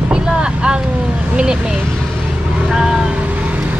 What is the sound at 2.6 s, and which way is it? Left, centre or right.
Vehicle, centre.